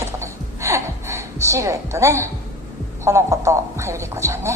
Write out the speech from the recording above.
けどね。シルエットね。この子とまゆりこちゃんね。